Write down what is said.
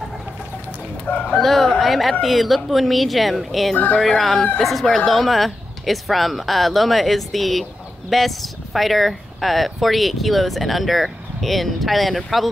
Hello, I am at the Lookboonmee gym in Buriram. This is where Loma is from. Loma is the best fighter, 48 kilos and under in Thailand, and